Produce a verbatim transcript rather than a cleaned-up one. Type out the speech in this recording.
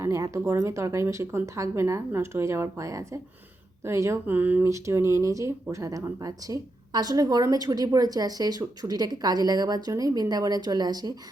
মানে এত গরমে তরকারি বেশিক্ষণ থাকবে না, নষ্ট হয়ে যাওয়ার ভয় আছে। তো এই যে মিষ্টিও নিয়ে নিয়েছি, প্রসাদ এখন পাচ্ছি। আসলে গরমে ছুটি পড়েছে, আর সেই ছুটিটাকে কাজে লাগাবার জন্যই বৃন্দাবনে চলে আসি।